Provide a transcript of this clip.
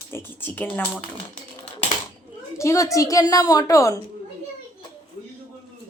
দেখি চিকেন না মটন। কি গো, চিকেন না মটন?